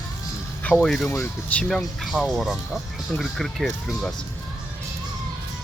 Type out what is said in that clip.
타워 이름을 그 치명 타워란가? 하여튼 그렇게 들은 것 같습니다.